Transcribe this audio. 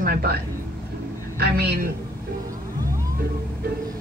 My butt. I mean,